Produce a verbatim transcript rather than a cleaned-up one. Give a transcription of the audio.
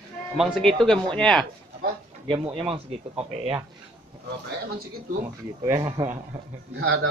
Emang segitu gemuknya ya? Apa? Gemuknya emang segitu kopi ya? Kalau kayak emang segitu. Emang segitu ya. Nggak ada.